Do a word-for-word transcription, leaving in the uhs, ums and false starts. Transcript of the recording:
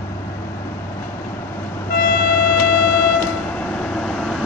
(no speech)